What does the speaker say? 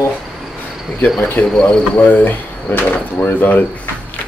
Let me get my cable out of the way. I don't have to worry about it.